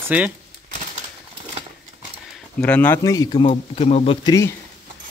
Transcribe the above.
С. Гранатный и CamelBak 3.